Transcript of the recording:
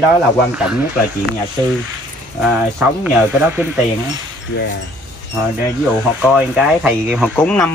Đó là quan trọng nhất là chuyện nhà sư sống nhờ cái đó kiếm tiền á. Ví dụ họ coi cái thầy họ cúng.